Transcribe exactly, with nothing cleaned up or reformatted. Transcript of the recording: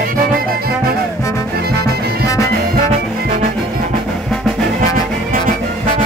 (no speech)